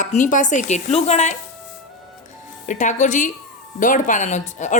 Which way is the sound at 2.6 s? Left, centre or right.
Left.